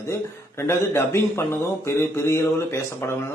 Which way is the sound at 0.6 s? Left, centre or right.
Left.